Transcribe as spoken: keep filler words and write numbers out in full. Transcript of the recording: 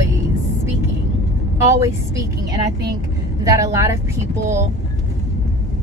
Speaking, always speaking. And I think that a lot of people